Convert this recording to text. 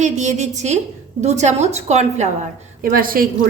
দিয়ে দিচ্ছি 2 চামচ কর্নফ্লাওয়ার। এবার সেই ঘোল।